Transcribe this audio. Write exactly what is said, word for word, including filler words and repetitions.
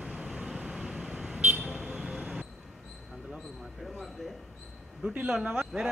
అంత లోపల మాట్లాడు. డ్యూటీలో ఉన్నావా? వేరే.